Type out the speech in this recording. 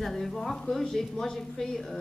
Allez voir que moi j'ai pris.